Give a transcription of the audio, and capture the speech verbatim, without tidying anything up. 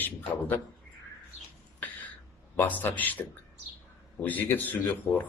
Шешім қабылдап, бастап іштік. УЗИ-ге түсуге қорқып.